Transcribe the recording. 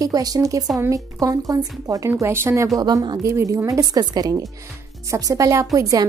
Question के form में कौन कौन से इंपॉर्टेंट क्वेश्चन है वो अब हम आगे वीडियो में डिस्कस करेंगे। सबसे पहले आपको एग्जाम।